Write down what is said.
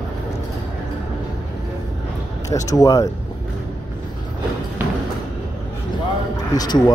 That's too wide. He's too wide.